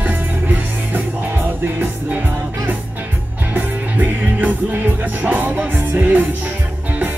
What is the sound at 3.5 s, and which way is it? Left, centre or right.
Music, right.